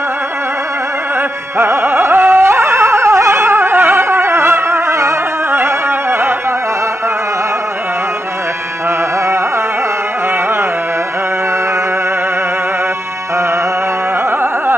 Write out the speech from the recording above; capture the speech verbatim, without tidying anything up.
(no speech)